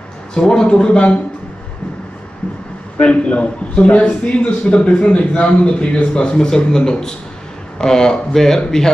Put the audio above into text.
So what is the total bandwidth? 12 kilo. So we have seen this with a different example in the previous class, you must have in the notes, where we have